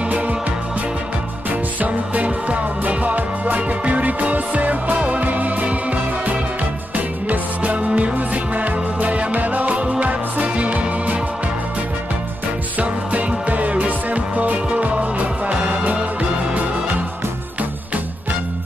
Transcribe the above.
Something from the heart, like a beautiful symphony. Mr. Music Man, play a mellow rhapsody. Something very simple for all the family.